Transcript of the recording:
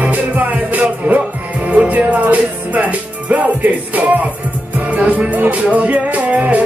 Trvá jen rok, rok. Udělali jsme velký skok. Náš první krok. Yeah.